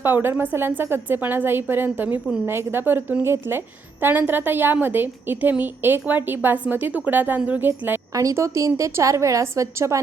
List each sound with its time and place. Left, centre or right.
0.0 s a woman's voice: right
8.1 s a woman's voice: right